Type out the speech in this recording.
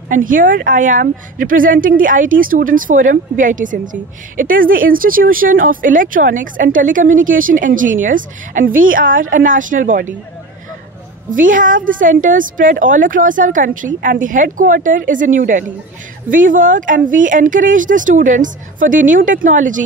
And here I am representing the IT Students Forum, BIT Sindri. It is the Institution of Electronics and Telecommunication Engineers, and we are a national body. We have the centers spread all across our country, and the headquarters is in New Delhi. We work and we encourage the students for the new technology.